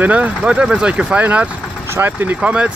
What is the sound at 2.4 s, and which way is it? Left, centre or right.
Speech, right.